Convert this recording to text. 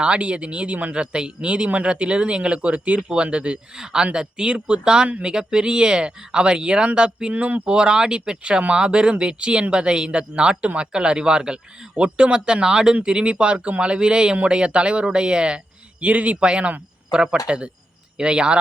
நாடியது நீதிமன்றத்தை. நீதிமன்றத்திலிருந்து எங்களுக்கு ஒரு தீர்ப்பு வந்தது. அந்த தீர்ப்பு தான் மிகப்பெரிய அவர் இறந்த பின்னும் போராடி பெற்ற மாபெரும் வெற்றி என்பதை இந்த நாட்டு மக்கள் அறிவார்கள். ஒட்டுமொத்த நாடும் திரும்பி பார்க்கும் அளவிலே எம்முடைய தலைவருடைய இறுதி பயணம் புறப்பட்டது. இதை யாராலும்.